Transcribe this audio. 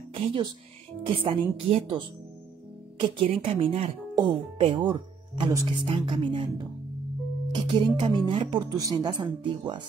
Aquellos que están inquietos, que quieren caminar, o peor, a los que están caminando, que quieren caminar por tus sendas antiguas.